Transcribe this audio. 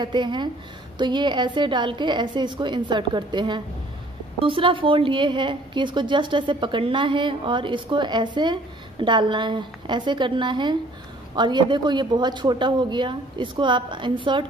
कहते हैं। तो ये ऐसे डाल के ऐसे इसको इंसर्ट करते हैं। दूसरा फोल्ड ये है कि इसको जस्ट ऐसे पकड़ना है और इसको ऐसे डालना है, ऐसे करना है। और ये देखो ये बहुत छोटा हो गया, इसको आप इंसर्ट।